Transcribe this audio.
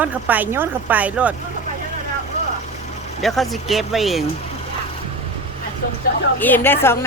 นเข้าไป โยนเข้าไปโลด เดี๋ยวเขาสิเก็บไว้เอง อิ่มได้สอง